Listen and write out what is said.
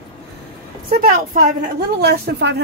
It's about a little less than 5.5